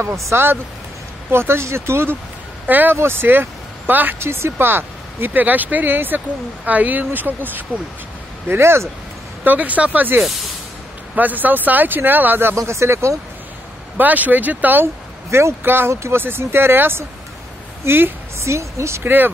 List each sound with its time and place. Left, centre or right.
0.0 s speech: right
2.6 s speech: right
4.2 s speech: right
8.5 s speech: right
9.4 s speech: right
12.5 s speech: right
13.9 s speech: right
15.9 s speech: right
16.2 s speech: right
18.4 s speech: right
19.0 s speech: right